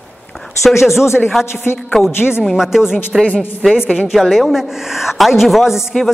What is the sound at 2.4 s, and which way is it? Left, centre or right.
Speech, centre.